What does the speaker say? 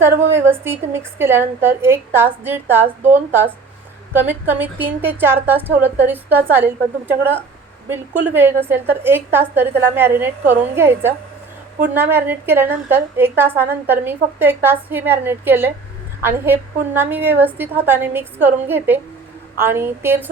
सर्व व्यवस्थित मिक्स केल्यानंतर 1 तास, 1.5 तास, 2 तास, कमीत कमी 3 ते 4 तास ठेवलं तरीसुद्धा चालेल, पण तुमच्याकडं बिलकुल वेळ नसेल तर 1 तास तरी त्याला मॅरिनेट करून घ्यायचं. पुन्हा मॅरिनेट केल्यानंतर 1 तासानंतर मी फक्त 1 तास हे मॅरिनेट केले आणि हे पुन्हा मी व्यवस्थित हाताने मिक्स करून घेते आणि तेल.